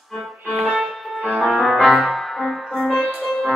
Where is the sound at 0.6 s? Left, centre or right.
Right.